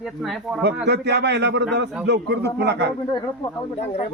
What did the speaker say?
फक्त त्या बायला बरोबर जरा लवकर झोपू नका.